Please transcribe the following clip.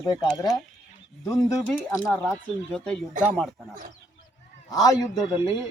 ಬೇಕಾದರೆ ದುಂದುಬಿ ಅನ್ನೋ ರಾಕ್ಷಸನ ಜೊತೆ ಯುದ್ಧ ಮಾಡ್ತಾನೆ. ಆ ಯುದ್ಧದಲ್ಲಿ.